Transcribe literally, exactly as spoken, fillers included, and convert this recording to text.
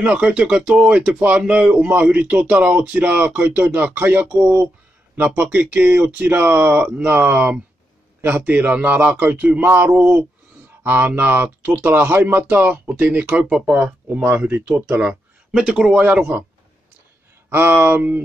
Tēnā koutou katoa e te whānau o Māhuri Tōtara, otirā koutou nā kaiako, nā pakeke, otirā nā, he aha tērā, nā rākau tūmāro, ā, nā tōtara haemata o tēnei kaupapa o Māhuri Tōtara. Me te korowai aroha. Um,